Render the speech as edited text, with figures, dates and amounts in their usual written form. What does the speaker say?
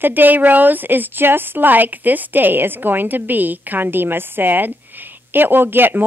The day rose is just like this day is going to be, Kandima said. It will get